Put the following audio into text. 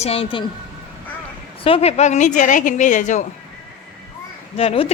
છે અહીંથી. સોફે પગ નીચે રાખીને બેસી જો. જર ઉતરી.